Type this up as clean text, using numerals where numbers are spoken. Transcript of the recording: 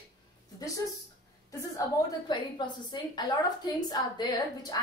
So this is about the query processing. A lot of things are there which I